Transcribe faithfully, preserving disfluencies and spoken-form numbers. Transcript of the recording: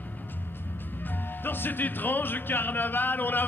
Dans cet étrange carnaval, on a